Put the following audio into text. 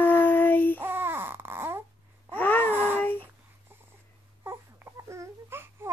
Hi.